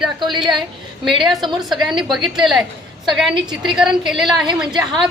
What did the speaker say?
दाखवलेली आहे, मीडियासमोर सगळ्यांनी बघितलेलं आहे, सगळ्यांनी चित्रीकरण केलेलं आहे. म्हणजे हा.